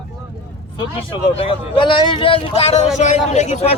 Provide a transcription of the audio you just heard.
2400 টাকা। 1800।